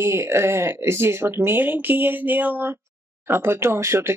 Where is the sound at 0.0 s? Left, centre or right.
Right.